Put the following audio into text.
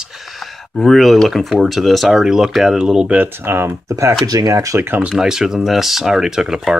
Really looking forward to this. I already looked at it a little bit. The packaging actually comes nicer than this. I already took it apart.